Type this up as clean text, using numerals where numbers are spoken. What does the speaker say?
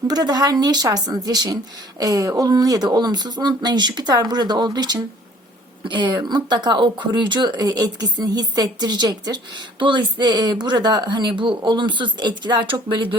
Burada her ne yaşarsanız yaşayın, olumlu ya da olumsuz, unutmayın Jüpiter burada olduğu için mutlaka o koruyucu etkisini hissettirecektir. Dolayısıyla burada hani bu olumsuz etkiler çok böyle